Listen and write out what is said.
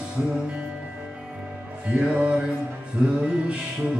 Tiɣri tecceḍ.